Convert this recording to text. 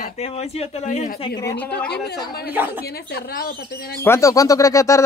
Yo te lo dije en secreto, no tiene cerrado para tener animalitos. ¿Cuánto crees que tarda?